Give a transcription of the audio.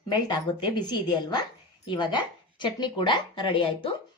Melt ಆಗುತ್ತೆ, ಬಿಸಿ ಇದೆಯಲ್ವಾ. ಇವಾಗ ಚಟ್ನಿ ಕೂಡ ರೆಡಿ ಆಯಿತು.